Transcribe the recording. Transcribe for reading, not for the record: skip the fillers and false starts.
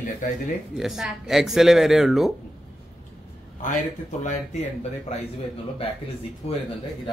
ഇതില്. Yes, XL വരെ ഉള്ളൂ. 1980 പ്രൈസ് വരുന്നുള്ളൂ. ബാക്കിൽ സിപ്പ് വരുന്നുണ്ട്.